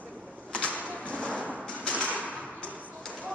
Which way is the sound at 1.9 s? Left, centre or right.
Left.